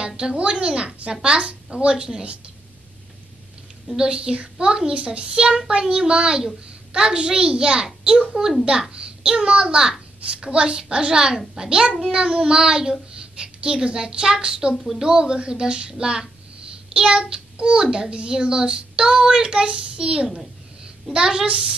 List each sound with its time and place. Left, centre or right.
0.2 s a child's voice: right
3.8 s a child's voice: centre
8.9 s child singing: right
9.4 s a child's voice: right
13.2 s a sound: right
13.8 s a child's voice: right
14.7 s speech: centre
15.0 s a child's voice: centre
15.9 s a sound: centre
16.9 s child singing: right
17.9 s a child's voice: right